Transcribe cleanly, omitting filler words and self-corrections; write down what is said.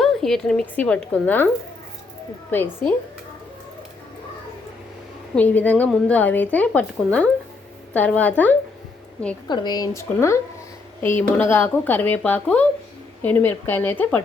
వీటిని మిక్సీ పట్టుకుందాం. ఉప్పు వేసి ఈ విధంగా ముందు అవి అయితే పట్టుకుందాం. తర్వాత ఇక్కడ వేయించుకున్న ఈ మునగాకు, కరివేపాకు, ఎండుమిరపకాయలు అయితే.